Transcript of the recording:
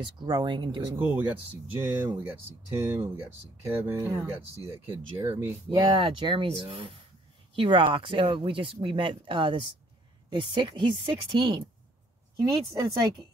Just growing and doing. It was cool. We got to see Jim, we got to see Tim, and we got to see Kevin, and we got to see that kid Jeremy. Wow. Yeah, Jeremy's he rocks. Yeah. We met he's 16. He needs, it's like.